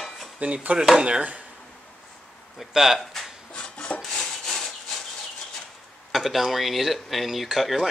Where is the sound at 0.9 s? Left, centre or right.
Right.